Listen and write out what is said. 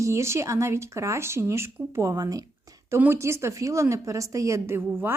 Гірший, а навіть краще, ніж купований. Тому тісто філо не перестає дивувати.